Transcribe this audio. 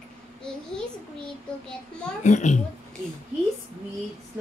In his greed to get more food, In his greed,